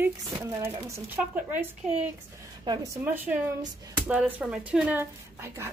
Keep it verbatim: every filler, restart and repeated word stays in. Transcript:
And then I got me some chocolate rice cakes, got me some mushrooms, lettuce for my tuna. I got